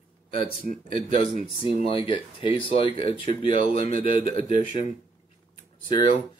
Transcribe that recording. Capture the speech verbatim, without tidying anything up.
That's, it doesn't seem like it tastes like it should be a limited edition cereal.